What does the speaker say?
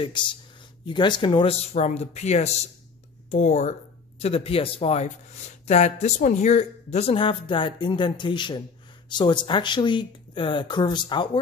You guys can notice from the PS4 to the PS5 that this one here doesn't have that indentation. So it's actually curves outward.